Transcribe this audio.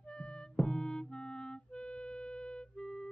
(no speech)